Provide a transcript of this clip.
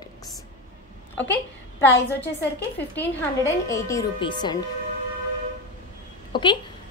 Okay, price వచ్చేసరికి 1580 rupees అండి. Okay.